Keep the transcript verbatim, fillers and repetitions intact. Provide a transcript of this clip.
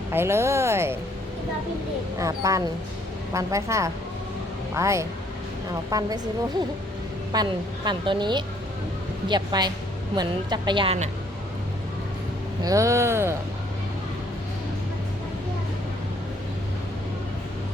ไปเลย อ่าปั่น ปั่นไปค่ะ ไป เอาปั่นไปสิลูก ปั่น ปั่นตัวนี้ เหยียบไป เหมือนจักรยานอะ เออ